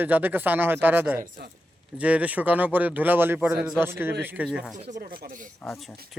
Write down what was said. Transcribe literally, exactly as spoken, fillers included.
যাদের কাছে আনা হয় তারা দেয় যে এটা শুকানোর পরে ধুলাবালি পরে যদি দশ কেজি বিশ কেজি হয়। আচ্ছা।